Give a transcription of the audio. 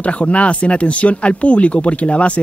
Otras jornadas en atención al público porque la base